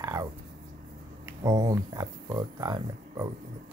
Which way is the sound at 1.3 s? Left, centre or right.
Centre.